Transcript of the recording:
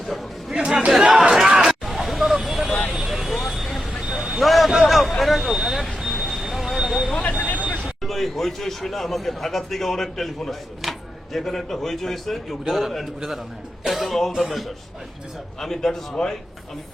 এই হইচই শুনে আমাকে ঢাকার থেকে অনেক টেলিফোন আসছে, যেখানে একটা হইচই হয়েছে, you go and all the matters. আমি that is why আমি।